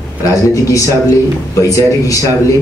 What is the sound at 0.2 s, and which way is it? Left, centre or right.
Speech, left.